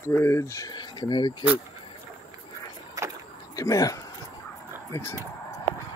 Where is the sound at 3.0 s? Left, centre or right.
Centre.